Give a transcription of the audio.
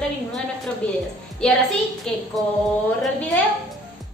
Ninguno de nuestros videos. Y ahora sí, que corre el video.